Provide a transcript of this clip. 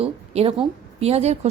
এরকম পেঁয়াজের।